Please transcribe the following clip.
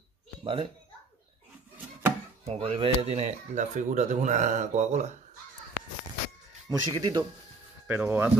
¿Vale? Como podéis ver, tiene la figura de una Coca-Cola. Muy chiquitito, pero hace